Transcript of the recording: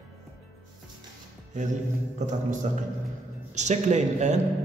هذه قطعة مستقيم. الشكلين الآن.